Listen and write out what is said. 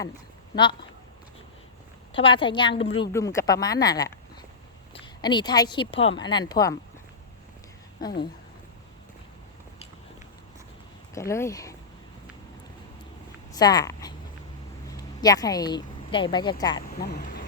เนาะ ถ้าว่าถ้าย่างดุมๆๆ ก็ประมาณนั้นแหละ อันนี้ถ่ายคลิปพร้อม อันนั้นพร้อม เออ ก็เลยช้า อยากให้ได้บรรยากาศนำ